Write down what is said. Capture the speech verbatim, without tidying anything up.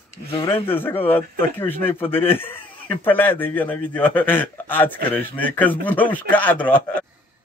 Supranti, sakau, va, tokių, žinai, padarei, paleidai vieną video atskirą, žinai, kas būna už kadro.